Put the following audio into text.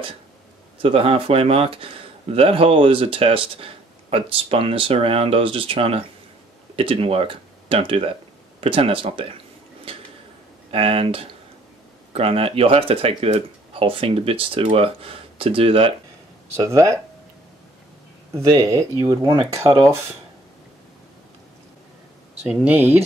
To the halfway mark. That hole is a test. I'd spun this around. I was just trying to... It didn't work. Don't do that. Pretend that's not there. And grind that. You'll have to take the whole thing to bits to do that. So that there, you would want to cut off. So you need